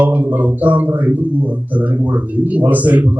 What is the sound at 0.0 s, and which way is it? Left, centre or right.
Speech, right.